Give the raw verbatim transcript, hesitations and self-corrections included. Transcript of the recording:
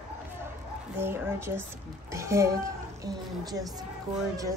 They are just big and just gorgeous.